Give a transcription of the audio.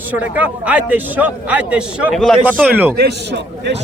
টাকা, আয় 2300, আয় 2300। এগুলা কত হইলো? 2300।